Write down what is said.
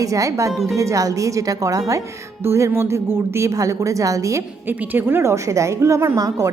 যায় বা দুধে জাল দিয়ে যেটা করা হয়, দুধের মধ্যে গুড় দিয়ে ভালো করে জাল দিয়ে এই পিঠেগুলো রসে দেয়। এগুলো আমার মা করে।